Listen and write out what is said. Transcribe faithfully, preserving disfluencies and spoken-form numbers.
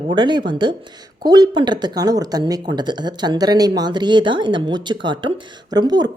உடலை வந்து கூல் பண்ணுறதுக்கான ஒரு தன்மை கொண்டது. அதாவது சந்திரனை மாதிரியே தான் இந்த மூச்சு காற்றும் ரொம்ப ஒரு.